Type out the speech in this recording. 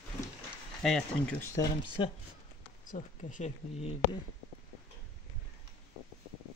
Həyətini göstərim sizə. Çox qəşəng bir yerdir.